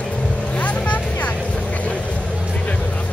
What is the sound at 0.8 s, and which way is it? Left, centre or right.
Music, left.